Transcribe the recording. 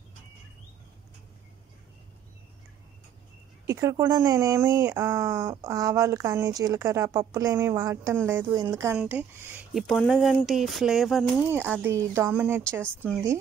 ఇక్కడ కూడా నేనేమి ఆవాలు కానీ జీలకర్ర పప్పులు ఏమీ వాడటం లేదు, ఎందుకంటే ఈ పొన్నగంటి ఫ్లేవర్ని అది డామినేట్ చేస్తుంది.